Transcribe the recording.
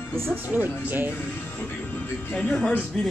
This looks really gay. And your heart is beating.